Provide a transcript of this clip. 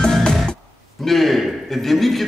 Nee, in dem Lied geht